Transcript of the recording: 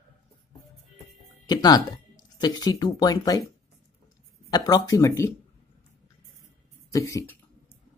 कितना आता है? 62.5, अप्रॉक्सीमेटली 63।